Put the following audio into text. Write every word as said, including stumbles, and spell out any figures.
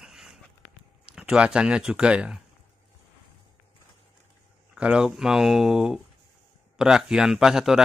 cuacanya juga ya. Kalau mau peragian pas atau.